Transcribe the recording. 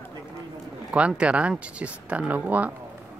Quante arance ci stanno qua?